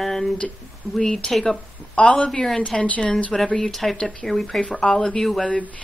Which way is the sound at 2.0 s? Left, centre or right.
Left.